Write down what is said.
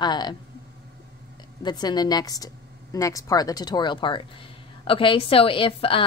That's in the next part, the tutorial part. Okay, so if